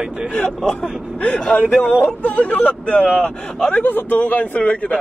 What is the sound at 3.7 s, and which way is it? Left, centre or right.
Speech, left.